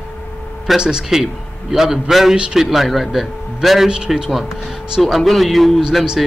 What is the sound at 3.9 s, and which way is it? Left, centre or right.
A man's voice, centre.